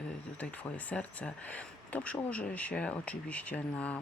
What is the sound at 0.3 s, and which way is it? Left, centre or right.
Speech, centre.